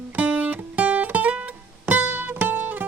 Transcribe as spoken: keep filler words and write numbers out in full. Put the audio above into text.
(no speech)